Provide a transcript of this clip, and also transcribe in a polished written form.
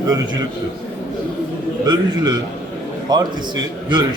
Bölücülüktür. Bölücülüğün partisi görüş.